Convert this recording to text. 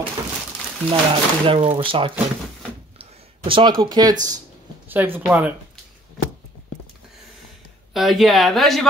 And that because they're all recycling. Recycle, kids. Save the planet. Yeah, there's your